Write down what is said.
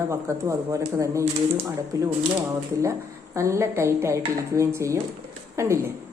പക്കത്തും അതുപോലൊക്കെ തന്നെ ഈ ഒരു അടപ്പിലും ഒന്നും ആവത്തില്ല. നല്ല ടൈറ്റായിട്ടിരിക്കുകയും ചെയ്യും. കണ്ടില്ലേ?